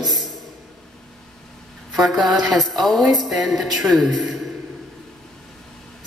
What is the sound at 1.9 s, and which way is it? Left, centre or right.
A man's voice, centre.